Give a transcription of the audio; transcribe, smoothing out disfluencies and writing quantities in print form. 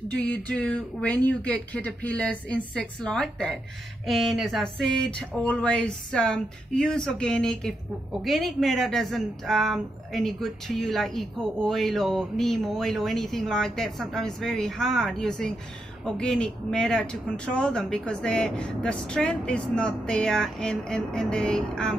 Do you do when you get caterpillars, insects like that? And as I said, always use organic. If organic matter doesn't any good to you, like EcoOil or neem oil or anything like that, sometimes it's very hard using organic matter to control them because the strength is not there, and they